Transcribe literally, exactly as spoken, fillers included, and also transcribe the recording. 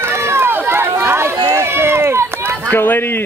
Nice, Nancy. Let's go, ladies.